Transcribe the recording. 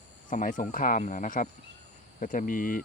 สมัยสงครามนะครับ ก็จะมี